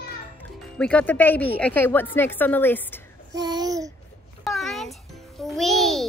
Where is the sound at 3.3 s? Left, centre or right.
Centre.